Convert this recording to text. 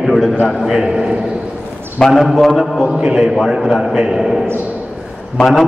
விடுகிறார்கள். மனம் போன போக்கிலே வாழ்கிறார்கள். மனம்.